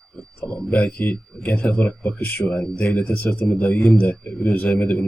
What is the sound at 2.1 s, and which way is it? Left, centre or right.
Speech, left.